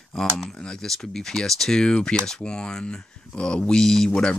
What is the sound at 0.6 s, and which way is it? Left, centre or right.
Speech, centre.